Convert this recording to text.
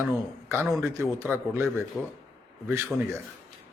ನಾನು ಕಾನೂನು ರೀತಿ ಉತ್ತರ ಕೊಡಲೇಬೇಕು ವಿಶ್ವನಿಗೆ.